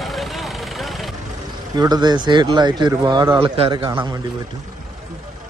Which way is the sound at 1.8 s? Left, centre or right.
Centre.